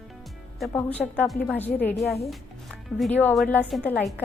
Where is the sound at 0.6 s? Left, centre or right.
Centre.